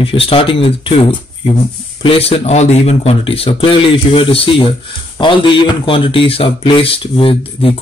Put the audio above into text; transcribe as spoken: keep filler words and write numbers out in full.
If you're starting with two, you place in all the even quantities. So clearly, if you were to see here, all the even quantities are placed with the